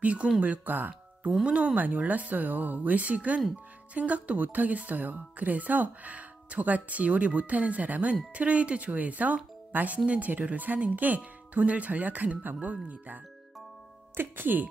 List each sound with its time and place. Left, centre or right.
0.0 s speech: right
1.4 s speech: right
1.8 s speech: right
14.1 s speech: right